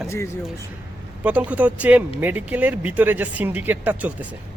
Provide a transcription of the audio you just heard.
জি জি অবশ্যই। প্রথম কথা হচ্ছে মেডিকেলের ভিতরে যে সিন্ডিকেটটা চলতেছে।